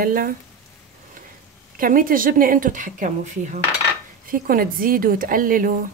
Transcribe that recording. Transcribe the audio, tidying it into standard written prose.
كمية الجبنة انتو تحكموا فيها، فيكن تزيدوا وتقللوا.